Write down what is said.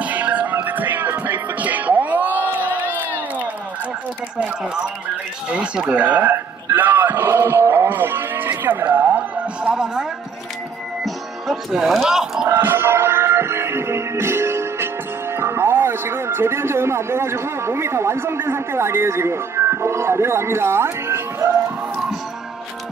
오! Backside acid. Tricky합니다. 사바나 흡수. 아, 지금 제대한 지 얼마 안 돼가지고 몸이 다 완성된 상태가 아니에요, 지금. 자, 내려갑니다.